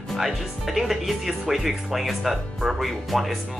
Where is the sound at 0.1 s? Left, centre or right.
Centre.